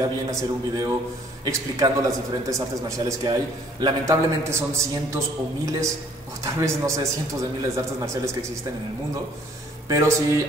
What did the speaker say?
Bien hacer un video explicando las diferentes artes marciales que hay. Lamentablemente son cientos o miles, o tal vez, no sé, cientos de miles de artes marciales que existen en el mundo. Pero sí.